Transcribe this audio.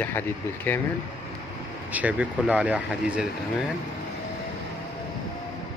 حديد بالكامل، شبابيك كلها عليها حديد زيادة أمان.